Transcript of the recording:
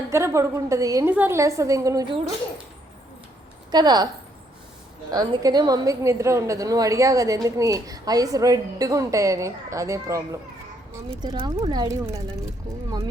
దగ్గర పడుకుంటుంది, ఎన్నిసార్లు లేస్తుంది ఇంక నువ్వు చూడు కదా. అందుకనే మమ్మీకి నిద్ర ఉండదు. నువ్వు అడిగావు కదా ఎందుకు నీ ఐస్ రెడ్గా ఉంటాయని, అదే ప్రాబ్లం. మమ్మీతో రావు, డాడీ ఉండాలా నీకు? మమ్మీ.